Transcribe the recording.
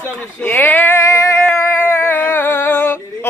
Yeah.